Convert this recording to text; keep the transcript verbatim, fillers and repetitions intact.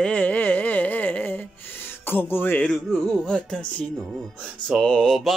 凍える私のそば。